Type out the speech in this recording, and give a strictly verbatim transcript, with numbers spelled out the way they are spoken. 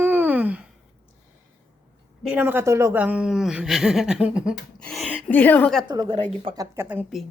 Mm. Di na makatulog ang di na makatulog aray gipakatkat ang pig.